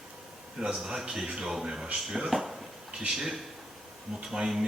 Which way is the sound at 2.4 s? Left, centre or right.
Centre.